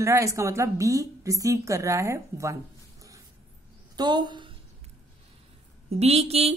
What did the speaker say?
रहा है, इसका मतलब बी रिसीव कर रहा है 1। तो बी की।